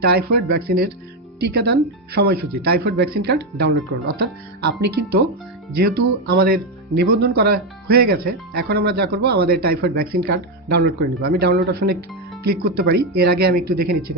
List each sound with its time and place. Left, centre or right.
0.0 s speech: right